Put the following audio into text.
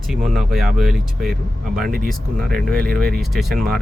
మొన్న ఒక 50,000 ఇచ్చిపోయారు. ఆ బండి తీసుకున్న 2020 రిజిస్ట్రేషన్.